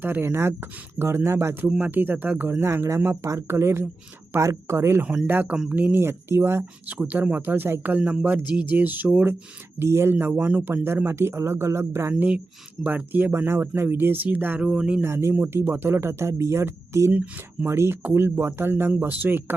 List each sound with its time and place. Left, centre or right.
0.0 s speech: right
1.8 s speech: right
2.5 s speech: right
5.0 s speech: right
6.0 s speech: right
6.6 s speech: right
9.7 s speech: right
10.2 s speech: right
12.8 s speech: right
14.6 s speech: centre
15.0 s speech: right
17.1 s speech: right
17.7 s speech: right